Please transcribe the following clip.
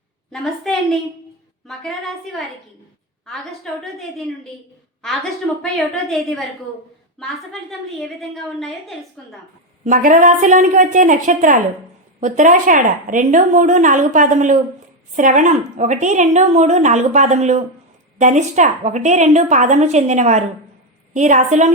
నమస్తే అండి. మకర రాశి వారికి ఆగస్టు 1వ తేదీ నుండి ఆగస్టు 31వ తేదీ వరకు మాస ఫలితములు ఏ విధంగా ఉన్నాయో తెలుసుకుందాం. మకర రాశిలోనికి వచ్చే నక్షత్రాలు: ఉత్తరాషాఢ 2, 3, 4 పాదములు, శ్రవణం 1, 2, 3, 4 పాదములు, ధనిష్ట 1, 2 పాదములు చెందినవారు. ఈ రాశిలోని.